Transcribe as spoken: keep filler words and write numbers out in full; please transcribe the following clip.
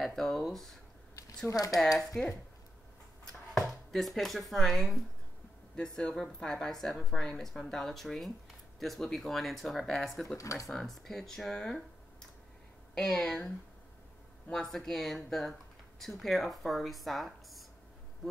Add those to her basket. This picture frame, this silver five by seven frame is from Dollar Tree. This will be going into her basket with my son's picture. And once again, the two pair of furry socks.